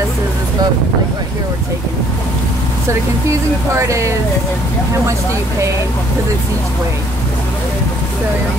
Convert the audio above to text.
This is this boat, like right here we're taking. So the confusing part is how much do you pay? Because it's each way. So